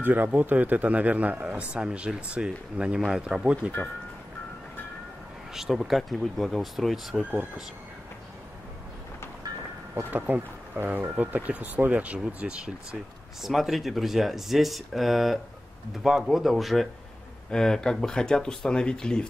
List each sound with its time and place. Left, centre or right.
0.0 s a man's voice: right
5.5 s speech: centre
7.2 s a man's voice: right
10.1 s a man's voice: right
13.4 s speech: centre